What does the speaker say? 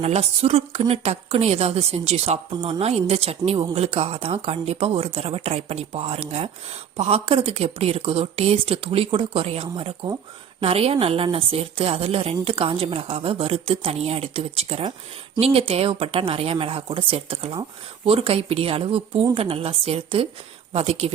நல்லா சுருக்குன்னு டக்குன்னு ஏதாவது செஞ்சு சாப்பிட்ணுன்னா இந்த சட்னி உங்களுக்காக தான். கண்டிப்பாக ஒரு தடவை ட்ரை பண்ணி பாருங்கள். பார்க்குறதுக்கு எப்படி இருக்குதோ டேஸ்ட்டு துளி கூட குறையாமல் இருக்கும். நிறையா நல்லெண்ணெய் சேர்த்து அதில் 2 காஞ்ச மிளகாவை வறுத்து தனியாக எடுத்து வச்சுக்கிறேன். நீங்கள் தேவைப்பட்டால் நிறையா மிளகா கூட சேர்த்துக்கலாம். ஒரு கைப்பிடி அளவு பூண்டை நல்லா சேர்த்து வதக்கி.